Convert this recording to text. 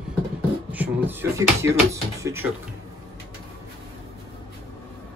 В общем, вот все фиксируется, все четко.